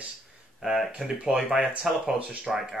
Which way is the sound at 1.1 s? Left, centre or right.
Right.